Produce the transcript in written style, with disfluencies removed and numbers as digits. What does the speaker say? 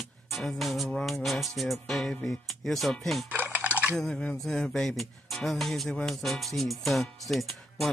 That's the wrong last year, baby. You're so pink. Baby. He was a C.